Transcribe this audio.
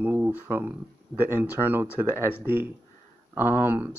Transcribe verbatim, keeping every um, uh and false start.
Moved from the internal to the S D. Um,